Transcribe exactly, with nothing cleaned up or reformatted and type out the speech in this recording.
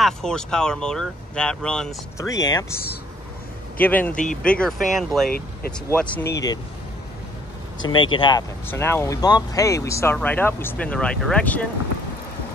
Half horsepower motor that runs three amps. Given the bigger fan blade, it's what's needed to make it happen. So now when we bump, hey, we start right up, we spin the right direction.